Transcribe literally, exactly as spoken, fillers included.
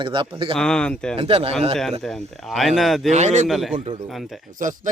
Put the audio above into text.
తప్పదుగా. ఆ, అంతే. అంతేనా? అంతే అంతే అంతే. ఆయన దేవుడు ఆయనే ఉండాలి. గుంజుకుంటాడు. అంతే. స్వస్థ.